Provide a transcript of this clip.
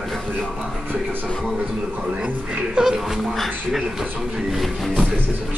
Quand les gens parlent, fait que ça va vraiment résoudre le problème. Ça le rend moins anxieux, j'ai l'impression qu'il est stressé, ce.